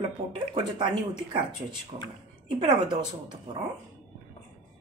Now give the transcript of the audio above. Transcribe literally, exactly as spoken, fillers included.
போட்டு கொஞ்சம் தண்ணி ஊற்றி கரைச்சி வச்சுக்கோங்க. இப்போ நம்ம தோசை ஊற்ற போகிறோம்.